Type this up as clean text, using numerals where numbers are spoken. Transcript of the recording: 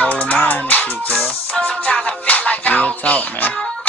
Whole mind and shit, cuz. Real talk, man.